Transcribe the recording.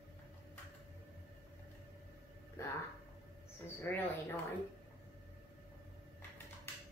Ah, this is really annoying.